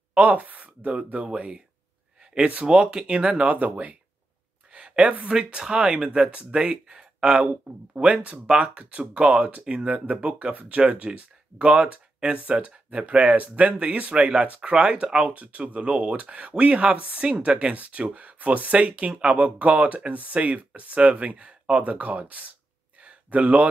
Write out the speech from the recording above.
off the way. It's walking in another way. Every time that they went back to God in the book of Judges, God answered their prayers. Then the Israelites cried out to the Lord, "We have sinned against you, forsaking our God and serving other gods." The Lord